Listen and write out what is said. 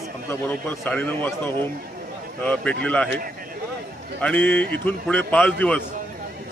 आमचा बरोबर 9:30 वाजता होम पेटलेला आहे आणि इथून पुढे 5 दिवस.